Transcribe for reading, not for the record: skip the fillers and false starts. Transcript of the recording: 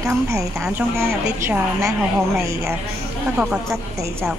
金皮蛋中間有啲醬呢，好好味嘅，不過個質地就